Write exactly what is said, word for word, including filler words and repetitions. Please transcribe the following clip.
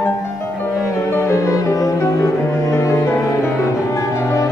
(no speech)